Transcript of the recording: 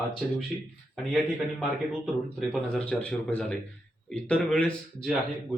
आजच्या दिवशी आणि या ठिकाणी मार्केट उतरून 53,400 रुपये झाले. इतर वेळेस जे आहे.